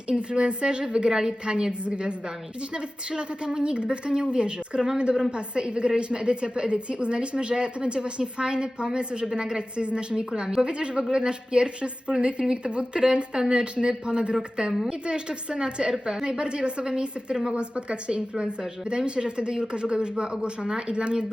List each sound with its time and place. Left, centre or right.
0.2 s a woman's voice: right
1.8 s a woman's voice: right
16.4 s speech: right